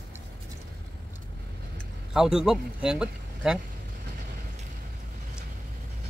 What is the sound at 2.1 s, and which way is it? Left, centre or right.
A man's voice, centre.